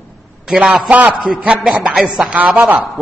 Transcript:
Khilaafaadkii ka dhex dhacay saxaabada.